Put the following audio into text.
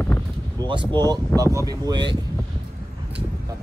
Bukas po, bago kami umuwi,